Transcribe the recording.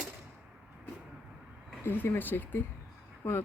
İlgimi çekti. Bunu.